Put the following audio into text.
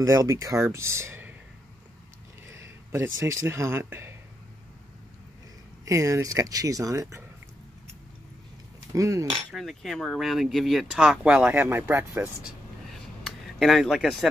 There'll be carbs. But it's nice and hot. And it's got cheese on it. Turn the camera around and give you a talk while I have my breakfast. And like I said,